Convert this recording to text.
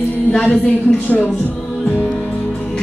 God is in control.